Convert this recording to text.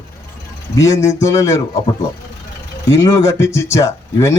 బియ్యం తింటూనే లేరు అప్పట్లో. ఇల్లులు కట్టించి ఇచ్చా. ఇవన్నీ.